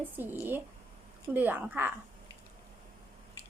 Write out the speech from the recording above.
สี เหลืองค่ะ